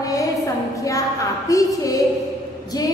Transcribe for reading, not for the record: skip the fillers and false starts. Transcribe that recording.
સંખ્યા આપી છે જે.